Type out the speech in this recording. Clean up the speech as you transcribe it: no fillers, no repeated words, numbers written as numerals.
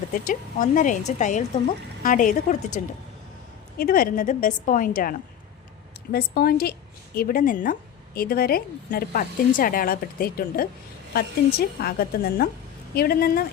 കൊടുത്തിട്ട് 1.5 ഇഞ്ച് തയ്യൽ തുമ്പും ആഡ് ചെയ്ത് കൊടുത്തിട്ടുണ്ട്. ഇത് വരുന്നത് ബെസ്റ്റ് പോയിന്റാണ്. ബെസ്റ്റ് പോയിൻറ്റ് ഇവിടെ നിന്നും ഇതുവരെ ഒരു 10 ഇഞ്ച് അടയാളപ്പെടുത്തിയിട്ടുണ്ട്. 10 ഇഞ്ച് ഭാഗത്ത് നിന്നും ഇവിടെ നിന്നും.